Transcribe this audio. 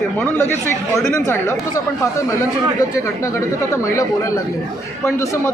म्हणून लगेच एक ऑर्डिनन्स आणलं. तसंच आपण पाहतोय, महिलांच्या विरुद्ध जे घटना घडते, आता महिला बोलायला लागले. पण जसं.